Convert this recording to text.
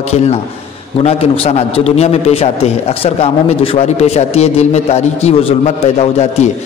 खेलना। गुनाह के नुकसानात जो दुनिया में पेश आते हैं, अक्सर कामों में दुश्वारी पेश आती है, दिल में तारीकी व ज़ुल्मत पैदा हो जाती है।